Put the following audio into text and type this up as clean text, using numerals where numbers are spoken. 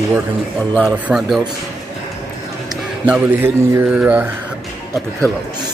Working a lot of front delts, not really hitting your upper pillows.